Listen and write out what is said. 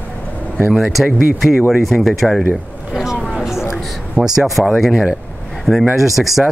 And when they take BP, what do you think they try to do? Want to see how far they can hit it. And they measure success.